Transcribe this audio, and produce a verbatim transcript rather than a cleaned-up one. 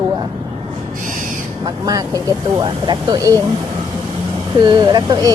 ตัว มากๆเห็นแก่ตัว รักตัวเอง คือรักตัวเอง